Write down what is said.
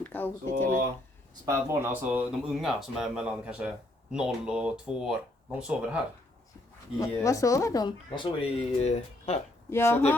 เก่าเป็นจังได Så spädbarn, alltså de unga som är mellan kanske 0 och 2 år, de sover här. Vad sover de? De sover här. Jaha.